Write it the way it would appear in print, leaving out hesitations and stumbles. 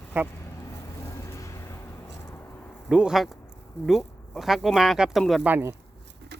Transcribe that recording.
ครับ ดูครับ ดูครับก็มาครับตำรวจบ้านนี้